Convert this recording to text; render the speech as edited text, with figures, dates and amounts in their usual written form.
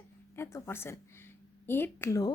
এত পার্সেন্ট। ইট লো।